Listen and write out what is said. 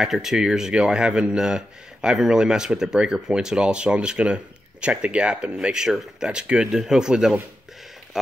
Or 2 years ago. I haven't really messed with the breaker points at all, so I'm just gonna check the gap and make sure that's good. Hopefully that'll